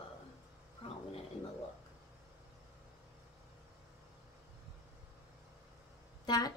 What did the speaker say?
prominent in the look. That